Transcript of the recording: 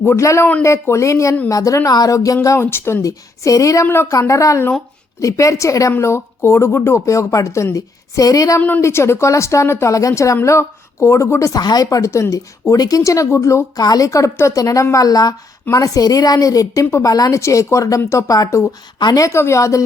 గుడ్లలో ఉండే కొలీనియన్ మెదడును ఆరోగ్యంగా ఉంచుతుంది. శరీరంలో కండరాలను రిపేర్ చేయడంలో కోడిగుడ్డు ఉపయోగపడుతుంది. శరీరం నుండి చెడు కొలెస్ట్రాల్ను తొలగించడంలో కోడిగుడ్డు సహాయపడుతుంది. ఉడికించిన గుడ్లు ఖాళీ కడుపుతో తినడం వల్ల మన శరీరాన్ని రెట్టింపు బలాన్ని చేకూరడంతో పాటు అనేక వ్యాధుల.